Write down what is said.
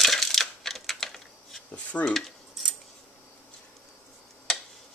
the fruit.